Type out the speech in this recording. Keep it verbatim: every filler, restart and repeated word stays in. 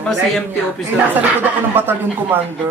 C M T officer. Eh, nasa likod ako ng battalion commander.